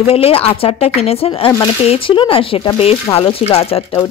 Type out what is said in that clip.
লেভেলে আচারটা কিনেছেন, মানে পেয়েছিল না, সেটা বেশ ভালো ছিল আচারটা।